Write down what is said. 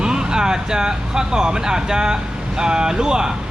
อาจจะข้อต่อมันอาจจะ รั่ว